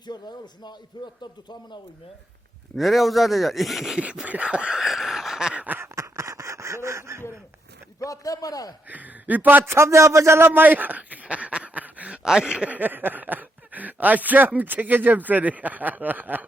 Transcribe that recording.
Bitiyor dayı oğlum, şuna ipi at da tut amına koyayım ya. Nereye uzatacaksın? Şerefsiz yerini. İpi at lan bana. İp atsam ne yapacaksın lan manyak? Ay, aşağı mı çekeceğim seni?